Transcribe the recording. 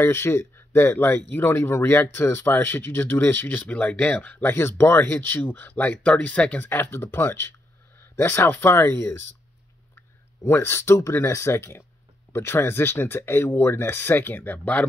Shit that like you don't even react to his fire shit. You just do this. You just be like, damn. Like his bar hits you like 30 seconds after the punch. That's how fire he is. Went stupid in that second, but transitioning to A Ward in that second, that bottom.